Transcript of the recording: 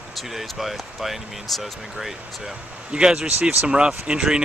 2 days by any means, so it's been great. So yeah. You guys received some rough injury